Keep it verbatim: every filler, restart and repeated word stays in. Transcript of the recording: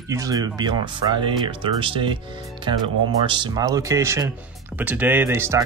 Usually it would be on a Friday or Thursday, kind of at Walmart's in my location. But today they stocked